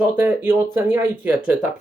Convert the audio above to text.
I oceniajcie, czy ta